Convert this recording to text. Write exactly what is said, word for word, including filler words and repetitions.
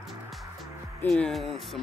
And some